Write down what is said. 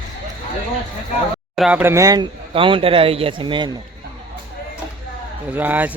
આપણે મેન કાઉન્ટરે આવી ગયા છે મેન. તો જો આ છે.